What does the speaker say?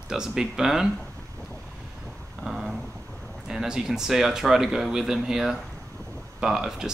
Does a big burn. And as you can see, I try to go with him here, but I've just